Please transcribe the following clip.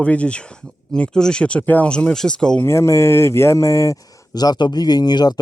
Powiedzieć, niektórzy się czepiają, że my wszystko umiemy, wiemy, żartobliwie i nieżartobliwie.